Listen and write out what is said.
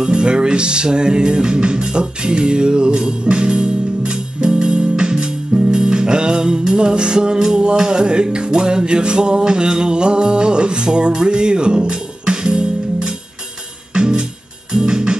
Very same appeal. And nothing like when you fall in love for real.